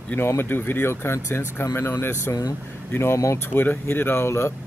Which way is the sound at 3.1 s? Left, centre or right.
Left.